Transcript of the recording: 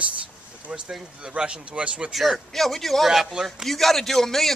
The twisting, the Russian twist with your Yeah, we do all grappler. That. You got to do a million.